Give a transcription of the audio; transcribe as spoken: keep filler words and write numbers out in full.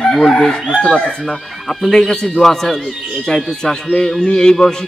বলবে বুঝতে পারতেছে না। আপনাদের কাছে দোয়া চাইতেছে, আসলে উনি এই বয়সে।